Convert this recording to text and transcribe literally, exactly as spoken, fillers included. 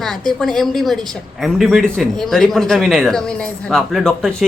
हा, ते पण M D medicine. M D medicine तरी पण कमी नाही झालं. कमी नाही झालं. मग आपले डॉक्टर.